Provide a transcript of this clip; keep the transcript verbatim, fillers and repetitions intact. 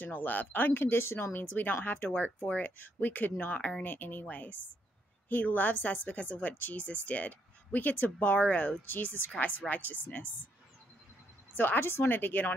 Love. Unconditional means we don't have to work for it. We could not earn it anyways. He loves us because of what Jesus did. We get to borrow Jesus Christ's righteousness. So I just wanted to get on.